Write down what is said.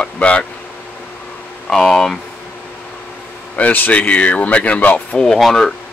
Back. Let's see here. We're making about 400.